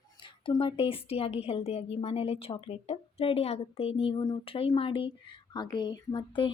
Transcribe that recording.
ತುಂಬ ಟೇಸ್ಟಿಯಾಗಿ, ಹೆಲ್ದಿಯಾಗಿ ಮನೇಲೇ ಚಾಕ್ಲೇಟ್ ರೆಡಿ ಆಗುತ್ತೆ. ನೀವು ಟ್ರೈ ಮಾಡಿ. ಹಾಗೆ ಮತ್ತೆ.